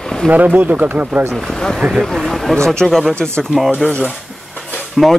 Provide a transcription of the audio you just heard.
На работу как на праздник. Вот хочу обратиться к молодежи.